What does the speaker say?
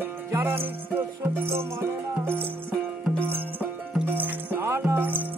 যারা নিত্য সত্য মানে না, না না।